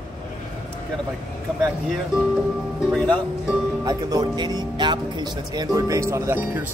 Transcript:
Again, if I come back here, bring it up, I can load any application that's Android-based onto that computer.